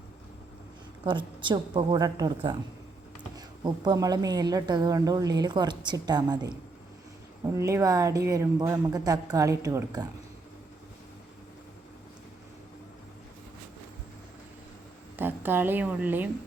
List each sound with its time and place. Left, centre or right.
1.0 s a woman's voice: centre
7.5 s a woman's voice: centre
15.1 s a woman's voice: centre